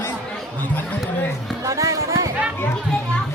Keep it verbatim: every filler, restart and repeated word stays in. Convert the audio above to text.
ไม่ทันครับ เราได้เราได้